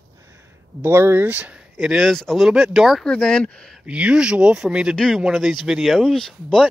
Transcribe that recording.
Blurs. It is a little bit darker than usual for me to do one of these videos, but